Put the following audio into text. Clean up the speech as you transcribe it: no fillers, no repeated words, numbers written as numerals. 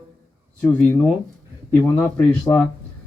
Цю війну, і вона прийшла.